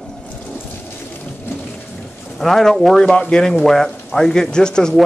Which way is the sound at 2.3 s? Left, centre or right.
Centre.